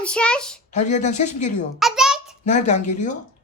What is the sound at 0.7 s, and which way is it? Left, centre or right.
Speech, centre.